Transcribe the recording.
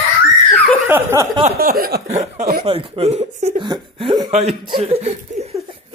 Oh my goodness. Are you?